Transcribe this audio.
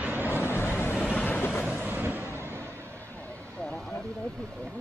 So I don't want to be by people.